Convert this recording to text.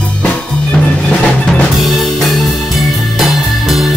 (no speech)